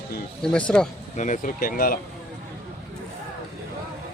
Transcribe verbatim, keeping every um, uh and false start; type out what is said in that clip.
ನಿಮ್ಮ ಹೆಸರು? ನನ್ನ ಹೆಸರು ಕೆಂಗಾಲ.